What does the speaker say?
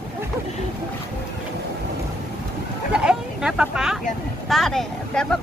เอ๊ะ นะป๊าป๊า ตาเนี่ย แบบ